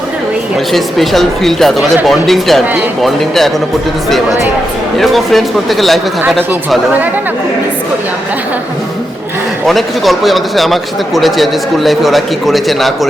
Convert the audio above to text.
মধ্যে রয়েই গেছে। মানে সেই স্পেশাল ফিলটা, তোমাদের বন্ডিংটা আর কি, বন্ডিংটা এখনো পর্যন্ত সেম আছে। এরকম ফ্রেন্ডস প্রত্যেকের লাইফে থাকাটা খুব ভালো। ছোটবেলাটা না খুব মিস করি আমরা। অনেক কিছু গল্পই আমাদের সাথে, আমার সাথে করেছে যে স্কুল লাইফে ওরা কি করেছে না করেছে।